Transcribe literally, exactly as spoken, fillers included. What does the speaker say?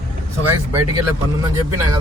So guys, బయటికి వెళ్ళే పని ఉందని చెప్పినా కదా.